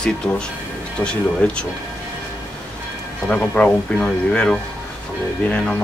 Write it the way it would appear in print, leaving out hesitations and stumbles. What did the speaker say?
Esto sí lo he hecho. Cuando he comprado algún pino de vivero, porque viene.